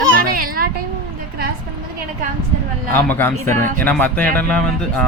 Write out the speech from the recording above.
ஆனா எல்லா டைமும் இந்த கிராஸ் பண்ணும்போது எனக்கு காமிச்சு தருவல்ல. ஆமாம், காமிச்சு தருவேன். ஏன்னா மற்ற இடம்லாம் வந்து.